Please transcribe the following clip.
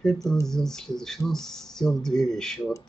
Теперь надо сделать следующее. Надо сделать две вещи. Вот.